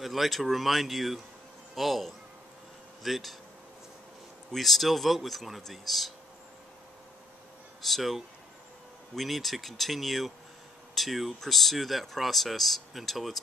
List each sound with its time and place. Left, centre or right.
0.0 s speech: centre
4.5 s speech: centre
7.8 s speech: centre